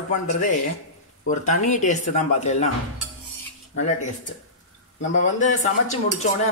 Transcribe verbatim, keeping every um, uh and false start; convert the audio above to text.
பண்ணுறதே ஒரு தனி டேஸ்ட்டு தான் பார்த்தீங்கன்னா, நல்ல டேஸ்ட்டு. நம்ம வந்து சமைச்சு முடித்தோடனே.